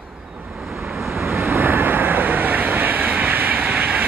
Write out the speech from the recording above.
(no speech)